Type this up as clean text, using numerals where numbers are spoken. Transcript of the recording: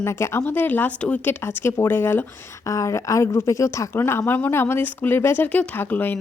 আমাদের last wicket আজকে পড়ে গেল, আর গ্রুপে কেউ থাকলো না। আমার মনে হয় আমাদের স্কুলের ব্যাচ আর কেউ থাকলোই না।